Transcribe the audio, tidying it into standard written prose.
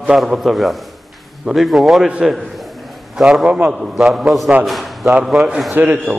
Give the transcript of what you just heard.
Дарбата вяра. Нали, говори се дарба мъдрост, дарба знание, дарба изцелител.